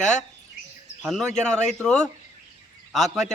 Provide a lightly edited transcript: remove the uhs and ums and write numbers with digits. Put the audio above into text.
11 ಜನ ರೈತರು ಆತ್ಮಹತ್ಯೆ.